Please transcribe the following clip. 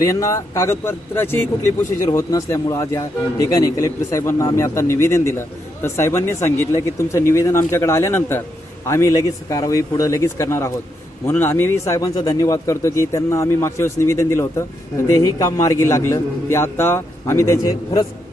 यांना कागदपत्राची कुठली प्रोसिजर होत नसल्यामुळं आज या ठिकाणी कलेक्टर साहेबांना आम्ही आता निवेदन दिलं, तर साहेबांनी सांगितलं की तुमचं निवेदन आमच्याकडे आल्यानंतर आम्ही लगेच कारवाई पुढे लगेच करणार आहोत. म्हणून आम्ही साहेबांचा धन्यवाद करतो की त्यांना आम्ही मागच्या वेळेस निवेदन दिलं होतं, तर तेही काम मार्गी लागलं. ते आता आम्ही त्यांचे खरंच.